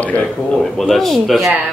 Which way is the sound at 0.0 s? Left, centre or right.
Left.